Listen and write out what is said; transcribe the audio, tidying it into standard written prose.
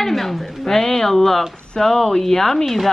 Kind of melted. They look so yummy though.